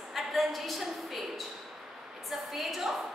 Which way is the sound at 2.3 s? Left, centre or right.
Centre.